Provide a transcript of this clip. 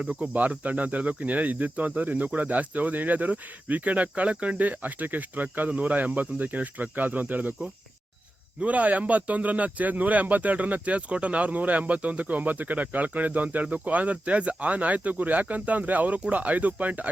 ಹೇಳ್ಬೇಕು ಭಾರತ ತಂಡ ಅಂತ ಹೇಳ್ಬೇಕು. ಇನ್ನೇನೇ ಇದ್ದಿತ್ತು ಅಂತಂದ್ರೆ ಇನ್ನೂ ಕೂಡ ಜಾಸ್ತಿ ಹೋಗೋದು. ಇಂಡಿಯಾದವರು ವಿಕೆಟ್ ಕಳ್ಕೊಂಡು ಅಷ್ಟಕ್ಕೆ ಸ್ಟ್ರಕ್ ಆದ್ರು, 181ಕ್ಕೆ ಸ್ಟ್ರಕ್ ಆದ್ರು ಅಂತ ಹೇಳ್ಬೇಕು. 181 ರನ್ನ ಚೇಸ್, 182 ರನ್ನ ಚೇಸ್ ಕೊಟ್ಟು ನಾವು 181ಕ್ಕೆ 9 ವಿಕೆಟ್ ಕಳ್ಕೊಂಡಿದ್ದು ಅಂತ ಹೇಳ್ಬೇಕು. ಅಂದ್ರೆ ಚೇಸ್ ಆನ್ ಆಯ್ತು ಗುರು. ಯಾಕಂತ ಅಂದ್ರೆ ಅವರು ಕೂಡ 5.